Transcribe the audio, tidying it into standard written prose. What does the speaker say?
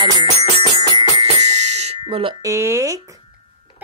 बोलो एक.